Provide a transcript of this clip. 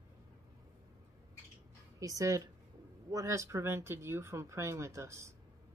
He said, "What has prevented you from praying with us?"